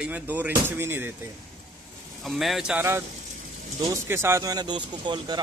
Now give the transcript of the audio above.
में दो रिंच भी नहीं देते। अब मैं बेचारा दोस्त के साथ, मैंने दोस्त को कॉल करा।